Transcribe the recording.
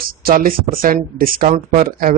40% discount पर।